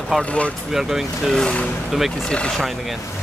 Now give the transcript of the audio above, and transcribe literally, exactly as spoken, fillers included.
Hard work, we are going to, to make the city shine again.